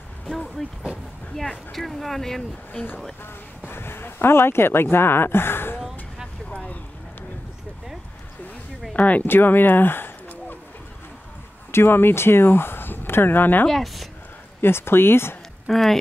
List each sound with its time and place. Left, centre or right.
0.6 s speech: centre
3.6 s speech: left
6.5 s a sound: left
8.9 s speech: left
9.2 s speech: left
11.7 s speech: left
13.7 s speech: centre
14.6 s speech: left
15.6 s speech: centre